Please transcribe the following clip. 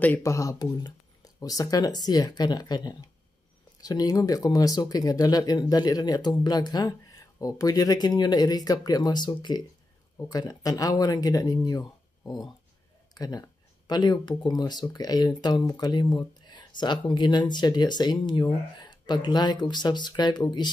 Tay ipahabol. O sa kana siya, kana kana. So niingon biya ko, mga suki, nga dali ra ni atong vlog ha. O pwede ra kinyo na i-recap diya, mga suki. O kana tan-awa lang gina ninyo. O kana palihog po ko, mga suki, ay taon mo kalimot sa akong ginansya diha sa inyo pag-like ug subscribe ug.